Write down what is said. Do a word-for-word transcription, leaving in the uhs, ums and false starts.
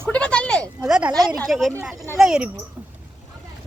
குட்டிமா தள்ளு. அதான் நல்லா எரிக்க, நல்லா எரிப்பு.